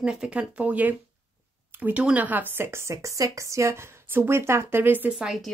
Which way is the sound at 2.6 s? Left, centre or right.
Right.